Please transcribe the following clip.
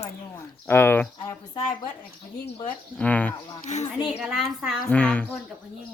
เออ อะไรผู้ชายเบิด อะไรผู้หญิงเบิด อันนี้ก็หลานสาวสามคนกับผู้หญิง